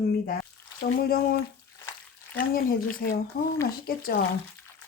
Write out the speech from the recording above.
조물조물 양념해 주세요. 맛있겠죠?